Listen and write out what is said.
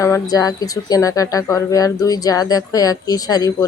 আমার যা কিছু কেনাকাটা করবে। আর দুই যা দেখো একই শাড়ি পরে।